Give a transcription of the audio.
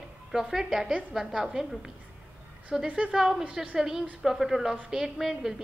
profit, that is 1000 rupees. So this is how Mr. Saleem's profit or loss statement will be.